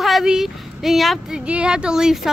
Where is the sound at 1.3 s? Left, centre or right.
Centre.